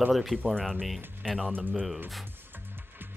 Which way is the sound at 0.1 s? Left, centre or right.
Centre.